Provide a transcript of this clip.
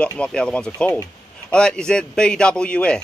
Forgotten what the other ones are called. Oh, that is that BWS.